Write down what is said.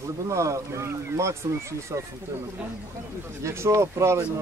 Глибина максимум 60 см. Якщо правильно.